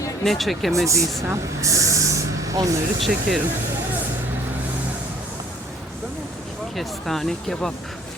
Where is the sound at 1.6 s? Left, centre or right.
Right.